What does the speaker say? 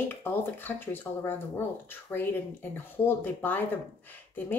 All the countries all around the world trade and hold, they buy them, they make.